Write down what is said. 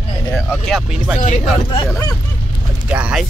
Okay, അപ്പൊ ഇനി ബാക്കി ഗായ്സ്.